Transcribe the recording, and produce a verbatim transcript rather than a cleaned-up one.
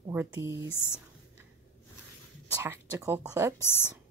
Or these tactical clips.